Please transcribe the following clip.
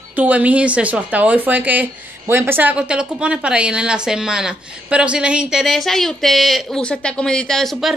Tuve mis incesos. Hasta hoy fue que voy a empezar a cortar los cupones para ir en la semana. Pero si les interesa y usted usa esta comidita de su perrito,